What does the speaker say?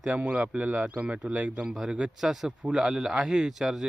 त्यामुळं आपल्याला टोमॅटोला एकदम भरगच्च असं फूल आलेलं आहे. चार्ज.